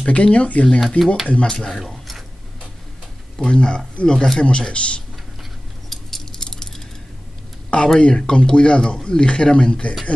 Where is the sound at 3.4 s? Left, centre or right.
Left.